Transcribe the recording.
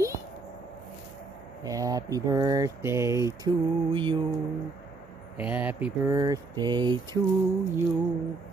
Happy birthday to you. Happy birthday to you.